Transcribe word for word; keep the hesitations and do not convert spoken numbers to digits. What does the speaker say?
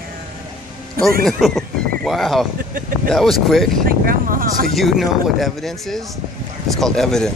Oh no! Wow, that was quick. My grandma. So you know what evidence is? It's called evidence.